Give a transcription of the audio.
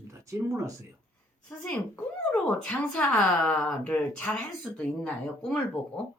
질문하세요. 선생님, 꿈으로 장사를 잘 할 수도 있나요? 꿈을 보고?